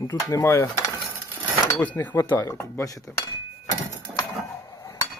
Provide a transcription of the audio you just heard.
Ну, тут немає, чогось не вистачає, тут, бачите.